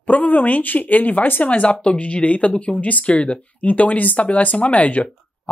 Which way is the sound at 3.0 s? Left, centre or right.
Left.